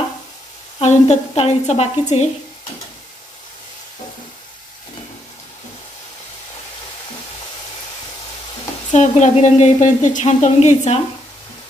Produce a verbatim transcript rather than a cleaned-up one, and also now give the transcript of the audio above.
अजून तर तळायचा बाकीच आहे. सगळं गुलाबी रंग येईपर्यंत छान तळून घ्यायचा.